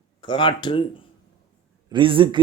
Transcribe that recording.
காற்று, ரிசுக்கு.